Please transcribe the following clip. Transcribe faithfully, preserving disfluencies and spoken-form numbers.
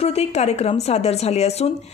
सांस्कृतिक कार्यक्रम सादर झाले असून.